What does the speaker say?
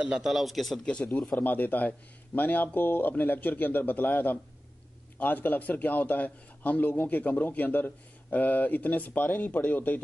अल्लाह ताला उसके सदक़े से दूर फरमा देता है। मैंने आपको अपने लेक्चर के अंदर बतलाया था, आजकल अक्सर क्या होता है, हम लोगों के कमरों के अंदर इतने सपारे नहीं पड़े होते।